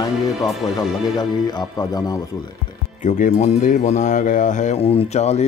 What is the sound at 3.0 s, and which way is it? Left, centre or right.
Speech, left.